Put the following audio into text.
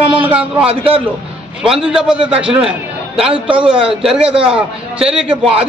మాత్రం అధికారులు స్పందించకపోతే తక్షణమే దానికి జరిగే చర్యకి.